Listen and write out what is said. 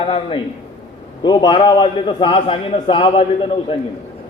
राहणार नाही. तो 12 वाजले तर 6 सांगेन, 6 वाजले तर 9 सांगेन.